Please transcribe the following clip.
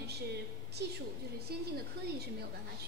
是技术，就是先进的科技是没有办法取。